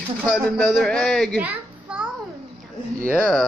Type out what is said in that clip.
Got another egg. That phone. Yeah.